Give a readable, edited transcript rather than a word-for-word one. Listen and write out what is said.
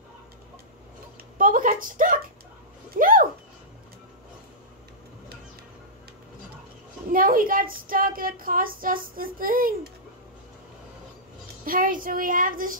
Boba got stuck! No! No, he got stuck. That cost us the thing. Alright, so we have this.